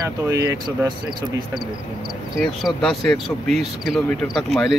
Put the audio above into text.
तो ये 110 120 तक देती है। 110 120 किलोमीटर तक माइलेज।